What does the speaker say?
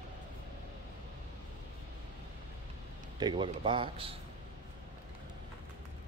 Take a look at the box.